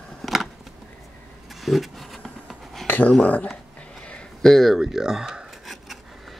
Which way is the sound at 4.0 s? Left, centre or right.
Centre.